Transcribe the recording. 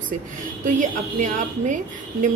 से। तो ये अपने आप में।